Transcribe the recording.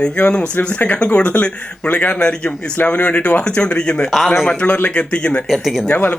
എനിക്ക് തോന്നുന്നു മുസ്ലിംസിനേക്കാൾ കൂടുതൽ പുള്ളിക്കാരനായിരിക്കും ഇസ്ലാമിന് വേണ്ടിയിട്ട് വാദിച്ചുകൊണ്ടിരിക്കുന്നത്, ഇസ്ലാം മറ്റുള്ളവരിലേക്ക് എത്തിക്കുന്നത്. ഞാൻ.